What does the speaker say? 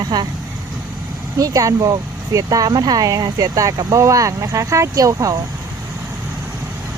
นะคะ มีการบอกเสียตามาถ่ายนะคะ เสียตากับบ่ว่างนะคะ ค่าเกี่ยวเขา